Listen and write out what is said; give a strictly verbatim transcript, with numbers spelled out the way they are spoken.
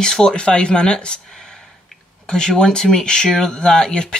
forty-five minutes, because you want to make sure that your